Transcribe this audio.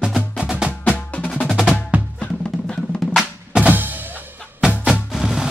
(no speech)